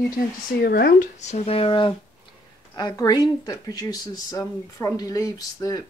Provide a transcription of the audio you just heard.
You tend to see around, so they're a green that produces frondy leaves. The